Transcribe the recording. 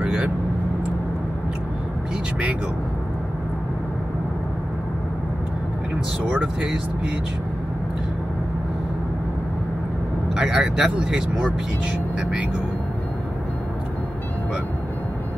Very good. Peach mango. I can sort of taste peach. I definitely taste more peach than mango. But